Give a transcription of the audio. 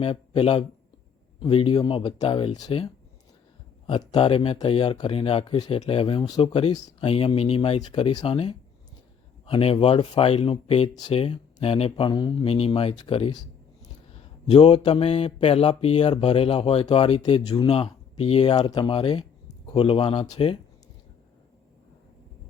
મેં પેલા વિડીયોમાં બતાવેલ છે. અત્યારે મેં તૈયાર કરીને રાખ્યું છે, એટલે હવે હું શું કરીશ? અહીંયા મિનિમાઇઝ કરીશ આને અને વર્ડ ફાઇલનું પેજ છે એને પણ હું મિનિમાઇઝ કરીશ. જો તમે પહેલાં પીએઆર ભરેલા હોય તો આ રીતે જૂના પીએઆર તમારે ખોલવાના છે.